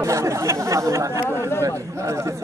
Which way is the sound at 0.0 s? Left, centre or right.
Right.